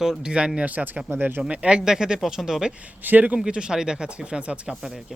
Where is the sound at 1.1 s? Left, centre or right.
Right.